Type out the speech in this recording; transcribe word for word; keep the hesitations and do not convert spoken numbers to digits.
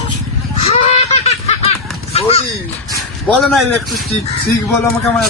বৌদি বলো না, একটু ঠিক ঠিক বলো আমাকে আমার।